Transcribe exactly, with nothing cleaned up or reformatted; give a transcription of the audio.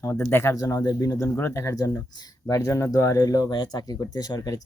আমাদের দেখার জন্য, আমাদের বিনোদনগুলো দেখার জন্য। ভাইয়ের জন্য দোয়া রইলো, ভাইয়া চাকরি করতে সরকারি।